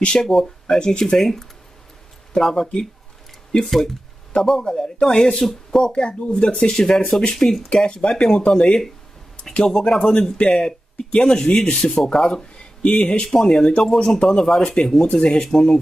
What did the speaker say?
E chegou. Aí a gente vem, trava aqui e foi. Tá bom, galera? Então é isso. Qualquer dúvida que vocês tiverem sobre Spincast, vai perguntando aí, que eu vou gravando pequenos vídeos, se for o caso, e respondendo. Então eu vou juntando várias perguntas e respondo.